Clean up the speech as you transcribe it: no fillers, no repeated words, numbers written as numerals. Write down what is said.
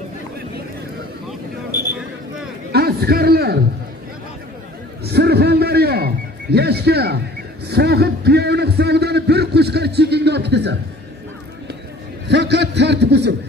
Askarlar Surxondaryo Yashka Sohib kuyovni hisobidan bir qo'chqor chekinga olib ketasan. Faqat tartib bo'lsin.